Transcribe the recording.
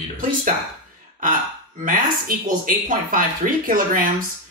Please stop. Mass equals 8.53 kilograms.